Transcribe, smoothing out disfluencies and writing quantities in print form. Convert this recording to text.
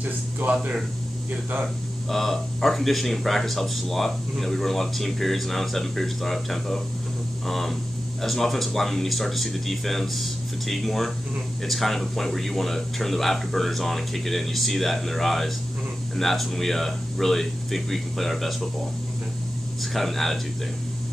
Just go out there and get it done. Our conditioning in practice helps us a lot. You know, we run a lot of team periods, 9 on 7 periods with our up tempo. As an offensive lineman, when you start to see the defense fatigue more, it's kind of a point where you want to turn the afterburners on and kick it in. You see that in their eyes, and that's when we really think we can play our best football. It's kind of an attitude thing.